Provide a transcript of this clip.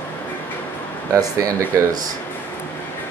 That's the indicas.